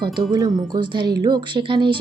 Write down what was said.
কতগুলো মুখোশধারী লোক সেখানে এসে।